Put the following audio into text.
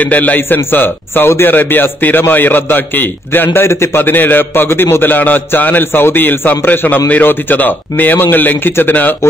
Licence Saudi Arabia സ്ഥിരമായി റദ്ദാക്കി. 2017 പകുതി മുതലാണ് ചാനൽ സൗദിയിൽ സംപ്രേഷണം നിരോധിച്ചത്. നിയമങ്ങൾ ലംഘിച്ചതിന്